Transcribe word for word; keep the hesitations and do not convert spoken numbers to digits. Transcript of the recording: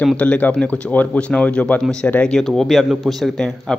के मुतल्लिक आपने कुछ और पूछना हो, जो बात मुझसे रह गई हो तो वो भी आप लोग पूछ सकते हैं। आप।